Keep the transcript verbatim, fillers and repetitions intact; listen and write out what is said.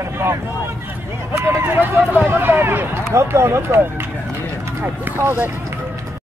No throw, no throw. All right, just hold it.